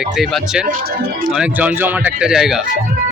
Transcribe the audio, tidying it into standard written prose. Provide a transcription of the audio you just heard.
দেখতেই পাচ্ছেন অনেক জমজমাট একটা জায়গা।